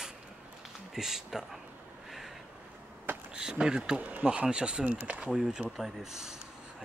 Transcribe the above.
でした。閉めると、反射するんで、こういう状態です。